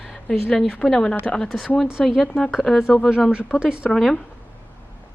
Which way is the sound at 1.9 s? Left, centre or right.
Centre.